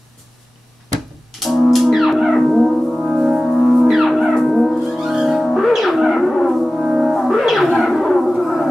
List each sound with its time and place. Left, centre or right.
1.4 s music: centre